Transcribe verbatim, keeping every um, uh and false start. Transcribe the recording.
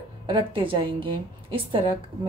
रखते जाएंगे। इस तरह।